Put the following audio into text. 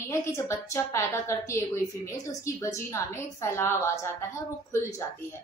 है कि जब बच्चा पैदा करती है कोई फीमेल तो उसकी वजीना में एक फैलाव आ जाता है और वो खुल जाती है।